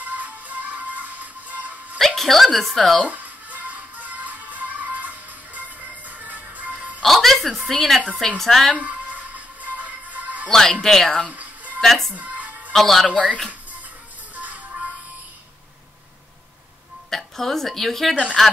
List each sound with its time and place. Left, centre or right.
0.0 s music: right
2.0 s speech: centre
3.1 s music: right
7.0 s a sound: centre
8.4 s speech: centre
8.7 s music: right
10.5 s speech: centre
11.2 s music: right
11.8 s speech: centre
12.2 s music: right
12.7 s speech: centre
14.3 s music: right
17.1 s a woman's voice: centre